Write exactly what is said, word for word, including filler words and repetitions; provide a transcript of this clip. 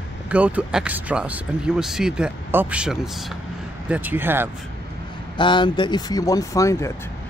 Go to extras and you will see the options that you have. And if you won't find it,